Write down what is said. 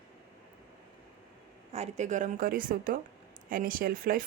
આ રીતે ગરમ કરીશું તો એની શેલ્ફ લાઈફ.